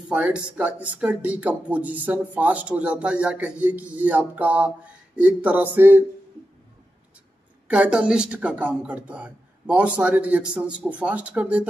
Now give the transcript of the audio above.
Fats का इसका decomposition fast हो जाता है, या कहिए कि ये आपका एक तरह से कैटालिस्ट का काम करता है, बहुत सारे रिएक्शंस को फास्ट कर देता।